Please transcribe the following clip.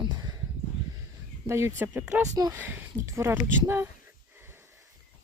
Даються прекрасно, дітвора ручна.